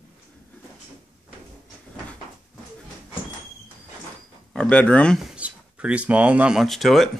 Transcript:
Our bedroom is pretty small, not much to it.